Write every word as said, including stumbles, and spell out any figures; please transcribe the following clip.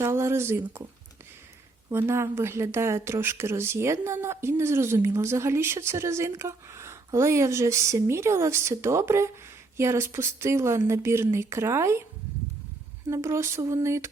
Резинку. Вона виглядає трошки роз'єднано і незрозуміло взагалі, що це резинка. Але я вже все міряла, все добре. Я розпустила набірний край на бросову нитку.